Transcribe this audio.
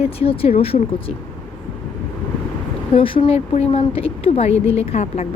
দিয়েছি হচ্ছে রসুন কুচি। রসুনের পরিমাণটা একটু বাড়িয়ে দিলে খারাপ লাগবে।